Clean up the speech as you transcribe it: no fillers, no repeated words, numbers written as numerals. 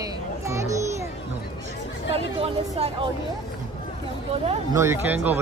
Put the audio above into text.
Daddy. No. Can we go on this side out here? Can we go there? No, you can't go over.